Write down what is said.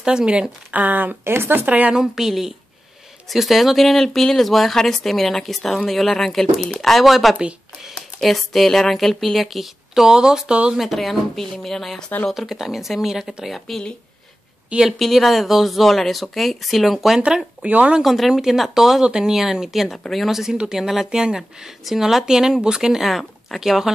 Estas, miren, estas traían un pili. Si ustedes no tienen el pili, les voy a dejar este. Miren, aquí está donde yo le arranqué el pili. Ahí voy, papi. Le arranqué el pili aquí. Todos, todos me traían un pili. Miren, ahí está el otro que también se mira que traía pili. Y el pili era de $2, ¿ok? Si lo encuentran, yo lo encontré en mi tienda, todas lo tenían en mi tienda, pero yo no sé si en tu tienda la tengan. Si no la tienen, busquen aquí abajo.